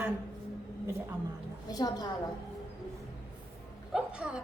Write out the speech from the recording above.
ไม่ได้เอามา ไม่ชอบทาเหรอ ก็ทา